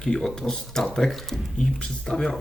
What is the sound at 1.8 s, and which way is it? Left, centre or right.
Speech, left.